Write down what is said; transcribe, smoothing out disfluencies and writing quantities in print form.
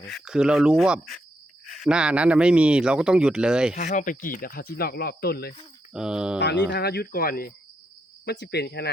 คือเรารู้ว่าหน้านั้นน่ะไม่มีเราก็ต้องหยุดเลย ถ้าเฮาไปกรีดอะเขาสินอกรอบต้นเลย เออ ตอนนี้ถ้าเฮาหยุดก่อนนี่ มันสิเป็นขนาด